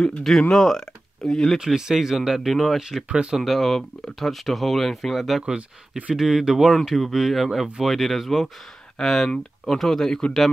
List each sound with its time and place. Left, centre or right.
0.2 s speech: centre
1.6 s speech: centre
3.1 s speech: centre
3.3 s speech: centre
5.4 s speech: right
6.1 s speech: centre
6.7 s speech: centre